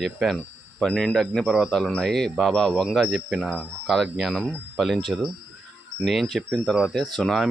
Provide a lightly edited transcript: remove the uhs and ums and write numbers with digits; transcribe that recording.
చెప్పాను, 12 అగ్నిపర్వతాలు ఉన్నాయి, బాబా వంగా చెప్పిన కాలజ్ఞానం ఫలించదు, నేను చెప్పిన తర్వాతే సునామీ.